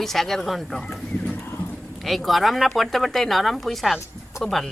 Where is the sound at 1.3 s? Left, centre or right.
Left.